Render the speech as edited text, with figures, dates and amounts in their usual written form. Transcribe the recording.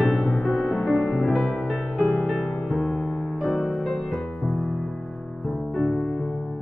(no speech)